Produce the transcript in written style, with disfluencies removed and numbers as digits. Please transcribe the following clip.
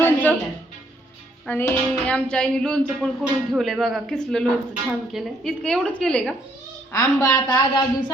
लोणचं. आणि आमच्या आईने लोणचं पण करून ठेवलंय बघा, किसलं लोणचं छान केलंय. इतकं एवढंच केलंय का? आंबा आता आज अजून.